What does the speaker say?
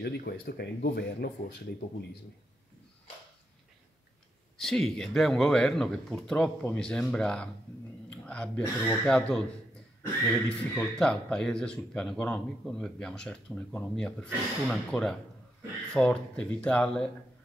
Di questo, che è il governo forse dei populismi. Sì, ed è un governo che purtroppo mi sembra abbia provocato delle difficoltà al Paese sul piano economico. Noi abbiamo certo un'economia per fortuna ancora forte, vitale,